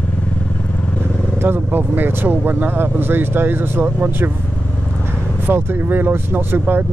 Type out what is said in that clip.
Doesn't bother me at all when that happens these days. It's like once you've felt it, you realise it's not so bad.